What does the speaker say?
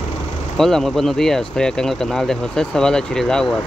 Hola, muy buenos días. Estoy acá en el canal de José Zavala Chirilaguas.